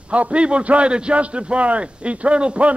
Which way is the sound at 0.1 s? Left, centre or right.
Right.